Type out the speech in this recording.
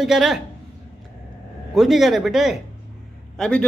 कह रहा है, कुछ नहीं कह रहे बेटे। अभी।